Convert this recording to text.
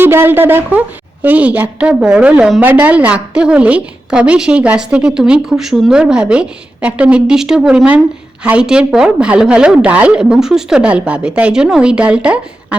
এই ডালটা দেখো, এই একটা বড় লম্বা ডাল রাখতে হলেই তবেই সেই গাছ থেকে তুমি খুব সুন্দরভাবে একটা নির্দিষ্ট পরিমাণ হাইটের পর ভালো ভালো ডাল এবং সুস্থ ডাল পাবে। তাই জন্য ওই ডালটা।